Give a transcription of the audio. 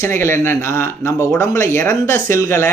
பிரச்சனைகள் என்னன்னா, நம்ம உடம்புல இறந்த செல்களை